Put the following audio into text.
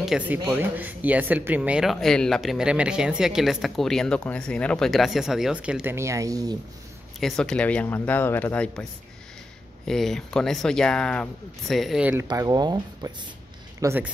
Que sí podía. Y es el primero, la primera emergencia que le está cubriendo con ese dinero. Pues gracias a Dios que él tenía ahí eso que le habían mandado, ¿verdad? Y pues con eso ya él pagó pues los exámenes.